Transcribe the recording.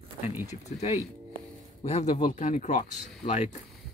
In Egypt today. We have the volcanic rocks like